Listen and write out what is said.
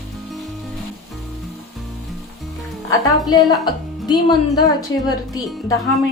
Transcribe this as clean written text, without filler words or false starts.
आता आपल्याला अगदी मंद आचेवरती 10